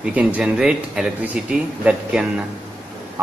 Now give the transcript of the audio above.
We can generate electricity that can